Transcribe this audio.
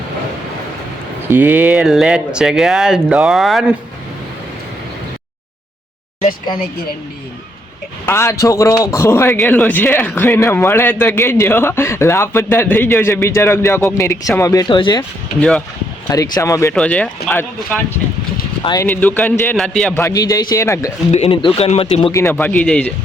ये લે ચગા ડોન. લશ્કરને કી રંડી. આ છોકરો ખોવાઈ ગયેલો છે, કોઈને મળે તો કેજો, લાપતા થઈ ગયો છે બિચારો. જો આ કોકની રિક્ષામાં બેઠો છે, જો આ રિક્ષામાં બેઠો છે. દુકાન છે. આ એની દુકાન છે. નાતિયા ભાગી જાય છે, એની દુકાનમાંથી મૂકીને ભાગી જાય છે.